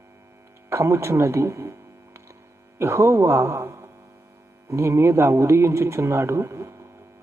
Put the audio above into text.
కమ్ముచున్నది. యెహోవా నీ మీద ఉదయించుచున్నాడు.